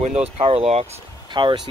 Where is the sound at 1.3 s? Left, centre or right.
Right.